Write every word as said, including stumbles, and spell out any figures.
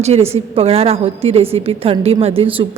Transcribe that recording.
जी recipe बघणार आहोत ती रेसिपी थंडीमधील सुपर.